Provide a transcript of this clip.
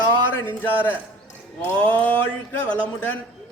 நெஞ்சார வாழ்க வளமுடன்.